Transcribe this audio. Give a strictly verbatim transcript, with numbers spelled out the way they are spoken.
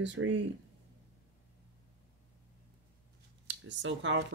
Just read. The so-called.